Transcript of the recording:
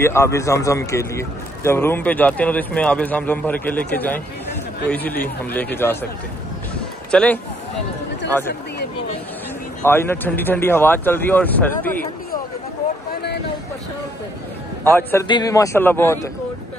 ये आब ज़मज़म के लिए जब रूम पे जाते हैं ना तो इसमें आब ज़मज़म भर के लेके जाएं, तो इजीली हम लेके जा सकते हैं। चलें आज ना ठंडी ठंडी हवा चल रही है और सर्दी, आज सर्दी भी माशाल्लाह बहुत है।